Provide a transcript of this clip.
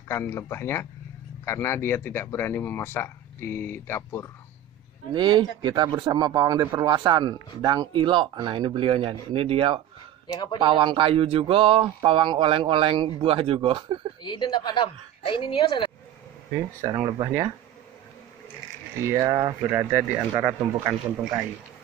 Makan lebahnya karena dia tidak berani memasak di dapur. Ini kita bersama pawang di perluasan Dang Ilo. Nah, ini beliaunya. Ini dia pawang kayu juga, pawang oleng-oleng buah juga. Ini padam. Nah, ini nih sana. Ini sarang lebahnya. Dia berada di antara tumpukan puntung kayu.